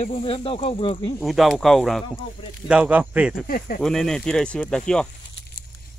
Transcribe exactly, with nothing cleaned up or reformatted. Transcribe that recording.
É bom mesmo dar o cal branco, hein? O dá o cal branco. Dá o cal preto. O neném tira esse outro daqui, ó.